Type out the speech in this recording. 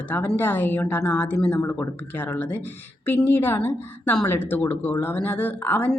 അവന്റെ കൈ കൊണ്ടാണ് ആദ്യമേ നമ്മൾ കൊടുപ്പിക്കാറുള്ളത്. പിന്നീടാണ് നമ്മളെടുത്ത് കൊടുക്കുകയുള്ളൂ. അവൻ.